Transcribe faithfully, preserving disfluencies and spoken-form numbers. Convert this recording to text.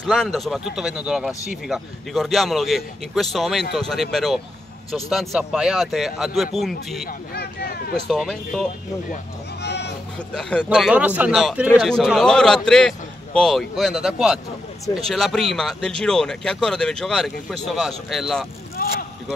Islanda, soprattutto vedendo la classifica, ricordiamolo che in questo momento sarebbero sostanza appaiate a due punti in questo momento. No, loro stanno a tre no, ci sono loro a tre, poi voi andate a quattro, sì. E c'è la prima del girone che ancora deve giocare, che in questo caso è la,